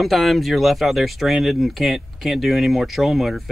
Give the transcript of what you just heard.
Sometimes you're left out there stranded and can't do any more trolling motor